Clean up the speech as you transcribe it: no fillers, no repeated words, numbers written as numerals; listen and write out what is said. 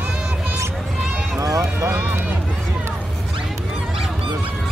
No.